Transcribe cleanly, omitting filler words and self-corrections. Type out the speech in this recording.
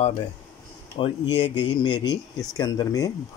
है और ये गई मेरी इसके अंदर में।